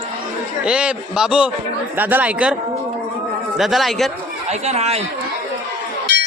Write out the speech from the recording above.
ए बाबू, दादाला ऐकर, दादाला ऐकर. ऐका हाय.